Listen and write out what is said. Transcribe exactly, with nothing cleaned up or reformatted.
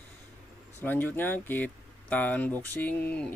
Selanjutnya kita unboxing.